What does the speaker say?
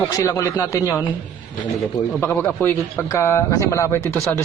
Epoxy lang ulit natin yon. Baka mag-apoy. O baka mag-apoy pagka, kasi malapit ito sa.